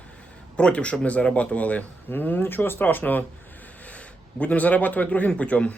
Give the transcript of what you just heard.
Против, щоб ми зарабатували. Нічого страшного. Будемо зарабатывать другим путем.